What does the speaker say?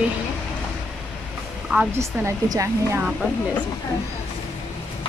आप जिस तरह के चाहें यहाँ पर ले सकते हैं।